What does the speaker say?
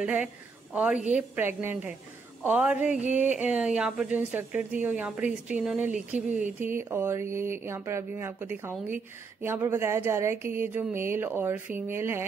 है और ये प्रेग्नेंट है। और ये यहाँ पर जो इंस्ट्रक्टर थी और यहाँ पर हिस्ट्री इन्होंने लिखी भी हुई थी और ये यहाँ पर अभी मैं आपको दिखाऊंगी। यहाँ पर बताया जा रहा है कि ये जो मेल और फीमेल है।